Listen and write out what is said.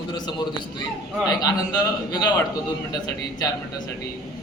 समुद्र समोर दिसतोय, हा एक आनंद वेगळा वाटतो 2 मिनिटासाठी, 4 मिनिटासाठी.